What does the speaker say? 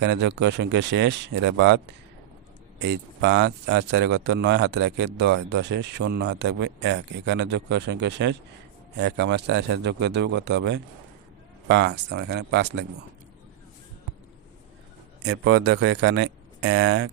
এখানে যোগ করার সংখ্যা শেষ, এটা বাদ। এই 5 আর 4 কত? 9, হাতে রাখে 10, 10-এ 0, হাতে রাখবে 1। এখানে যোগ করার সংখ্যা শেষ, 1 আমরা 4 সাথে যোগ করে দেবো, কত হবে? 5। আমরা এখানে 5 লিখবো। এরপর দেখো এখানে 1।